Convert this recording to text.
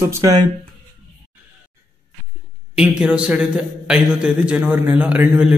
Subscribe. ఇంక ఈరోజు side అయితే 5వ తేదీ జనవరి నెల 2000.